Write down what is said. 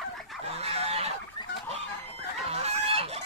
(no speech)